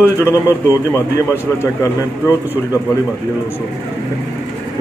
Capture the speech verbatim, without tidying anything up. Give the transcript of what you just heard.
जोड़ा नंबर दो की मादी है माशाल्लाह, चेक कर लें, प्योर कसूरी डब्बा वाली मादी है दोस्तों, ठीक है।